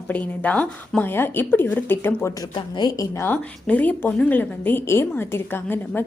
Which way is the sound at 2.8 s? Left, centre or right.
Left.